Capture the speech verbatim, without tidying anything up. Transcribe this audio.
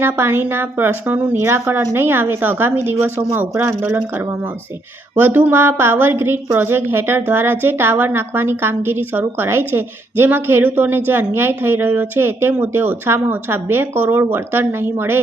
પાણીના પ્રશ્નોનું નિરાકરણ નહીં આવે તો આગામી દિવસોમાં ઉગ્ર આંદોલન કરવામાં આવશે. વધુમાં power grid project હેઠળ દ્વારા જે ટાવર નાખવાની કામગીરી શરૂ કરાઈ છે, જેમાં ખેડૂતોને જે અન્યાય થઈ રહ્યો છે તે મુદ્દે ઓછામાં ઓછા બે કરોડ વળતર નહીં મળે.